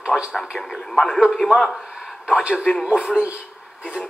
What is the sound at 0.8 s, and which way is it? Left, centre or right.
Speech, centre.